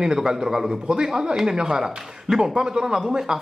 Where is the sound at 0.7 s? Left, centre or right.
Right.